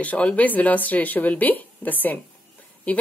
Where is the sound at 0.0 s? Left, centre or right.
Left.